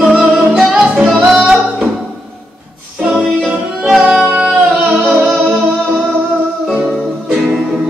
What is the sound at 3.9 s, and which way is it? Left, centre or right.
Music, centre.